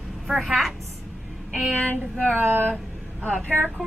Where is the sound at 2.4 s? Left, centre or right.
Right.